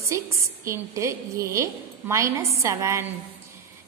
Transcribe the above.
6 into a minus 7.